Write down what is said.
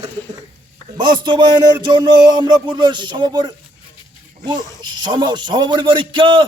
বাস্তবায়নের জন্য আমরা পূর্বে সমাপনী পরীক্ষা।